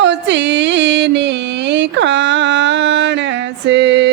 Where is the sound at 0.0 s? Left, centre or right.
Right.